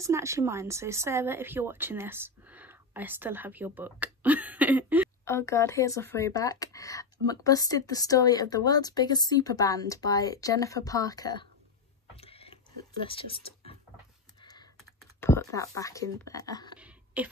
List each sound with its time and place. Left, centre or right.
0.0 s speech: centre
5.2 s speech: centre
12.2 s a sound: centre
13.0 s speech: centre
15.1 s speech: centre
16.8 s a sound: centre